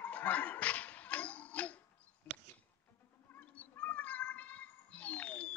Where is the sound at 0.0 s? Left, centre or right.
Left.